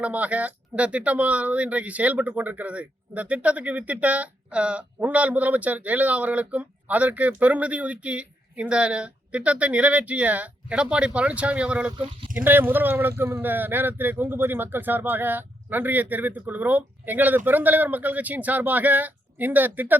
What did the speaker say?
காரணமாக இந்த திட்டமானது இன்றைக்கு செயல்பட்டுக் கொண்டிருக்கிறது. இந்த திட்டத்துக்கு வித்திட்ட முன்னாள் முதலமைச்சர் ஜெயலலிதா அவர்களுக்கும், அதற்கு பெரும் நிதி ஒதுக்கி இந்த திட்டத்தை நிறைவேற்றிய எடப்பாடி பழனிசாமி அவர்களுக்கும், இன்றைய முதல்வர் அவர்களுக்கும் இந்த நேரத்திலே கொங்கு பகுதி மக்கள் சார்பாக நன்றியை தெரிவித்துக் கொள்கிறோம். எங்களது பெருந்தலைவர் மக்கள் கட்சியின் சார்பாக இந்த திட்ட